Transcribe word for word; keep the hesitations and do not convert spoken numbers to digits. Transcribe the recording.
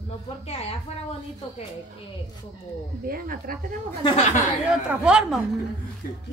No porque allá fuera bonito que, que como... Bien, atrás tenemos la de otra forma.